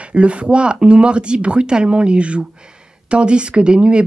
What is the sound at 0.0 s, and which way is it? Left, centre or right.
Speech, right.